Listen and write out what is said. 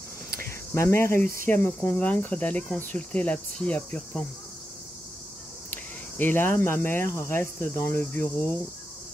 Ma mère réussit à me convaincre d'aller consulter la psy à Purpan. Et là, ma mère reste dans le bureau.